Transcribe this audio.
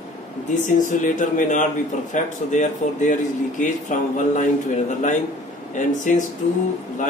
This insulator may not be perfect, so therefore there is leakage from one line to another line, and since two